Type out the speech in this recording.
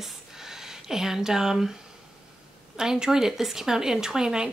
And I enjoyed it. This came out in 2019.